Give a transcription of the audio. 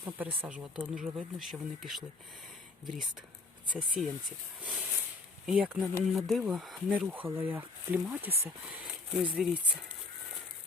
Пересаджувати, вже видно, що вони пішли в ріст. Це сіянці. І як на диво, не рухала я кліматіси. І ось дивіться.